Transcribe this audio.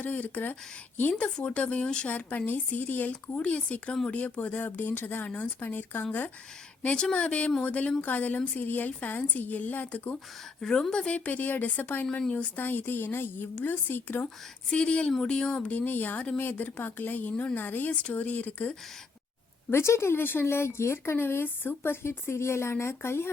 இருக்கிற இந்த ஃபோட்டோவையும் ஷேர் பண்ணி சீரியல் கூடிய சீக்கிரம் முடிய போகுது அப்படின்றத அனௌன்ஸ் பண்ணியிருக்காங்க. நிஜமாவே மோதலும் காதலும் சீரியல் ஃபேன்ஸ் எல்லாத்துக்கும் ரொம்பவே பெரிய டிசப்பாயின்மெண்ட் நியூஸ் தான் இது. ஏன்னா இவ்வளோ சீக்கிரம் சீரியல் முடியும் அப்படின்னு யாருமே எதிர்பார்க்கல. இன்னும் நிறைய ஸ்டோரி இருக்குது. விஜய் டெலிவிஷனில் ஏற்கனவே சூப்பர் ஹிட் சீரியலான கல்யாண